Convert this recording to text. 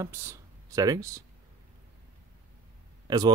Apps, settings, as well.